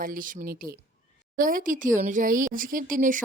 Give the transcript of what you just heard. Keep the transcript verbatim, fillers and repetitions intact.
চুয়াল্লিশ মিনিটে। উদয়া তিথি অনুযায়ী আজকের দিনে।